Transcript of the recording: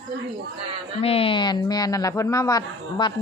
แม่นแม่นนั่นล่ะเพิ่นมาวัดวัด